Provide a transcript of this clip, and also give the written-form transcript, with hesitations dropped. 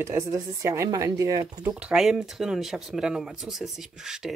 Also das ist ja einmal in der Produktreihe mit drin und ich habe es mir dann nochmal zusätzlich bestellt.